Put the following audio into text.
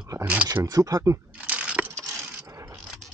Einmal schön zupacken.